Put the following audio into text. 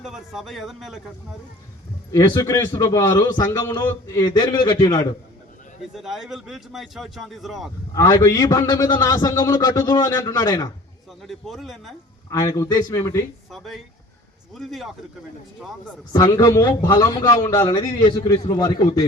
ஆண்டவர் சபை எதன் மேல கட்டினாரு? యేసుక్రీస్తు వారు సంఘమును దేని మీద కట్టి ఉన్నాడు? He said, "I will build my church on this rock." ఆ యొక్క ఈ బండ మీద నా సంఘమును కట్టుదును అని అంటున్నాడు ఆయన. So அதனுடைய பொருள் என்ன? ఆయనకు ఉద్దేశం ఏమిటి? சபை உறுதியாக இருக்க வேண்டும், ஸ்ட்ராங்கா இருக்கும். సంఘము బలముగా ఉండాలనేది యేసుక్రీస్తు వారికి ఉద్దేశం.